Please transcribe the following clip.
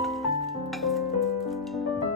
(no speech)